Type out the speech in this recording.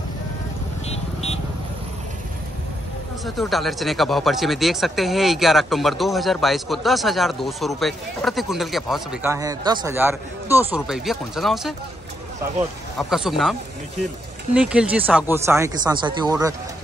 तो डॉलर चने का भाव पर्चे में देख सकते हैं। 11 अक्टूबर 2022 को 10,200 रुपये प्रति क्विंटल के भाव से बिका है। 10,200 रुपये। भैया कौन सा गांव से? सागोद। आपका शुभ नाम? निखिल। निखिल जी सागोद से आए किसान साथियों। और।